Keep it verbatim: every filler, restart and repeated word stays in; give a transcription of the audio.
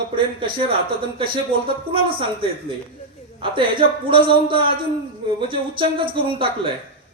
कपडे आणि कसे राहतात आणि कसे बोलतात कुणाला सांगता येत नाही. आता ह्याच्या पुढे जाऊन तर अजून म्हणजे उच्चांकच करून टाकलाय.